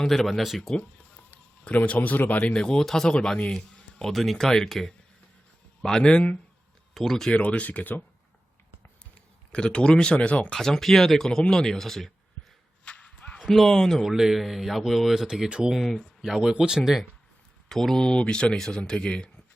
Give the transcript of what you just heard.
상대를 만날 수 있고, 그러면 점수를 많이 내고 타석을 많이 얻으니까 이렇게 많은 도루 기회를 얻을 수 있겠죠. 그래서 도루 미션에서 가장 피해야 될 건 홈런이에요, 사실. 홈런은 원래 야구에서 되게 좋은 야구의 꽃인데 도루 미션에 있어서는 되게